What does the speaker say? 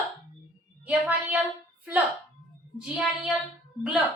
F आणि L flu, जी आणि L ग्ल.